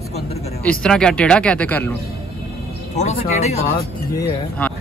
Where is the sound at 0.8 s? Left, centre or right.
Centre.